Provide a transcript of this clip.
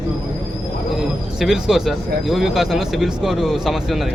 CIBIL score sir, యువ వికాసంలో CIBIL score సమస్య ఉన్నది.